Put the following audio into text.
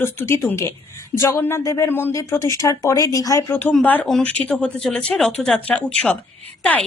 প্রস্তুতি তুঙ্গে। জগন্নাথ দেবের মন্দির প্রতিষ্ঠার পরে দীঘায় প্রথমবার অনুষ্ঠিত হতে চলেছে রথযাত্রা উৎসব। তাই